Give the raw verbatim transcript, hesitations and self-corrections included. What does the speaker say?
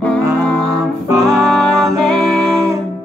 I'm falling.